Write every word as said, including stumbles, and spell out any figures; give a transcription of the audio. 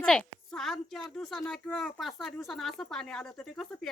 सहा चार दिवसांना किंवा पाच सहा दिवसांना असं पाणी आलं तर ते कसं?